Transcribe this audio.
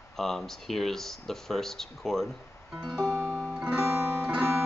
So here's the first chord.